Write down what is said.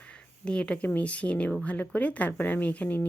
দিয়ে এটাকে মিশিয়ে নেব ভালো করে। তারপরে আমি এখানে।